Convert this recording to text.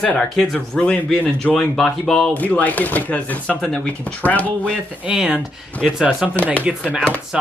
Said, our kids have really been enjoying Buckyball. We like it because it's something that we can travel with, and it's something that gets them outside.